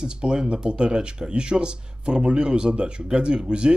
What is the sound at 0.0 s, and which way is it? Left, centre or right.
Speech, centre.